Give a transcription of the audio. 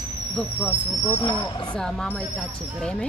В свободно за мама и тати време.